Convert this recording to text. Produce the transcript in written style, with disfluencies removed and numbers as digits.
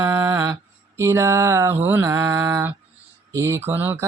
إلهنا. Ikunul.